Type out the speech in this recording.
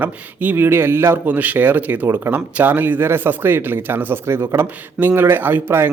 ഈ വീഡിയോ എല്ലാവർക്കും ഒന്ന് ഷെയർ ചെയ്ത് കൊടുക്കണം. ചാനൽ ഇതുവരെ സബ്സ്ക്രൈബ് ചെയ്തിട്ടില്ലെങ്കിൽ ചാനൽ സബ്സ്ക്രൈബ് ചെയ്ത് വെക്കണം. നിങ്ങളുടെ അഭിപ്രായങ്ങൾ.